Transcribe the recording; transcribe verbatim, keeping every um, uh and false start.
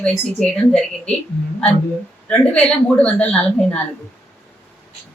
వైసీ చేయడం జరిగింది. రెండు వేల మూడు వందల నలభై నాలుగు.